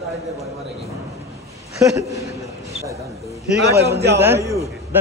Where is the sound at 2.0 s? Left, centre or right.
Centre.